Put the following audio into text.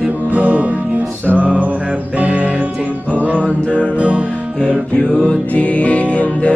Proof. You saw her bathing on the roof, her beauty in the